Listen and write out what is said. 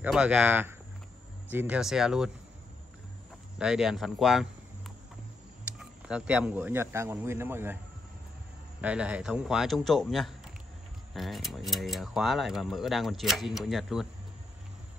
Các bà gà zin theo xe luôn. Đây đèn phản quang. Các tem của Nhật đang còn nguyên đó mọi người. Đây là hệ thống khóa chống trộm nhá. Đấy, mọi người khóa lại và mở, đang còn chìa zin của Nhật luôn.